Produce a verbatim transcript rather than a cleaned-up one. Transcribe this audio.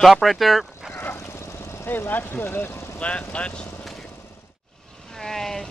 Stop right there. Hey, latch the hook. Latch. Latch. All right.